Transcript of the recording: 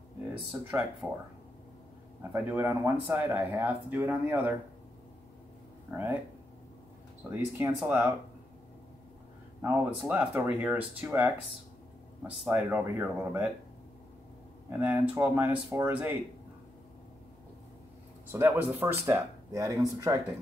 is subtract 4. Now if I do it on one side, I have to do it on the other. All right, so these cancel out. Now all that's left over here is 2x. I'm going to slide it over here a little bit. And then 12 minus 4 is 8. So that was the first step, the adding and subtracting.